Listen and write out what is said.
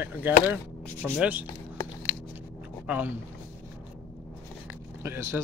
I gather from this, it says.